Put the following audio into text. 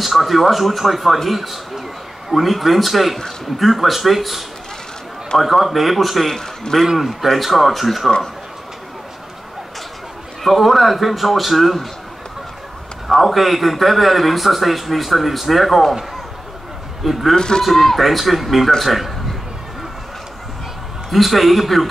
Og det er jo også udtryk for et helt unikt venskab, en dyb respekt og et godt naboskab mellem danskere og tyskere. For 98 år siden afgav den daværende venstrestatsminister Niels Neergaard et løfte til det danske mindretal. De skal ikke blive